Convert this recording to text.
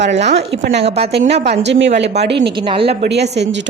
வரலாம். இப்போ நாங்கள் பார்த்திங்கன்னா பஞ்சமி வழிபாடு இன்றைக்கி நல்லபடியாக செஞ்சிட்டோம்.